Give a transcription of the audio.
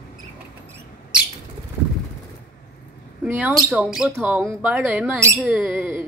鸟种不同，白雷鳗是。